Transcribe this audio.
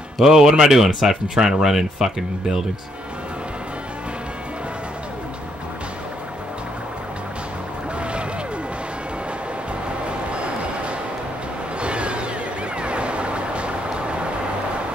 Oh, what am I doing aside from trying to run in fucking buildings?